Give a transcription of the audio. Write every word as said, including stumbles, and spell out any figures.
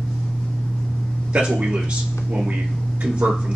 That's what we lose when we convert from